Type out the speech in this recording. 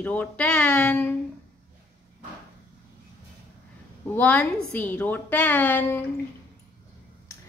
0 10, 1 0 10.